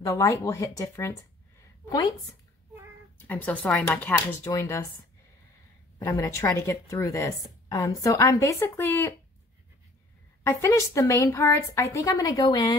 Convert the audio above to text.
The light will hit different points. I'm so sorry, my cat has joined us, but I'm gonna try to get through this. So I finished the main parts. I think I'm gonna go in.